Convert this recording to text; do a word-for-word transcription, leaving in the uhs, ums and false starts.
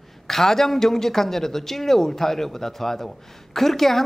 가장 정직한 자라도 찔레 울타리보다 더하다고. 그렇게.